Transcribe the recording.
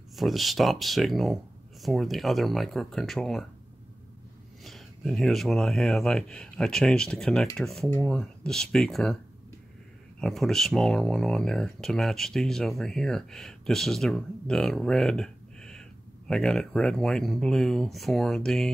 for the stop signal for the other microcontroller. And here's what I have. I changed the connector for the speaker. I put a smaller one on there to match these over here. This is the red. I got it red, white, and blue for the